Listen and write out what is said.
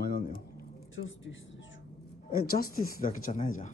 前なのよ。ジャスティスでしょ。え、ジャスティスだけじゃないじゃん。